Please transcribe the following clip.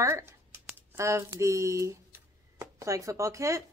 Part of the flag football kit.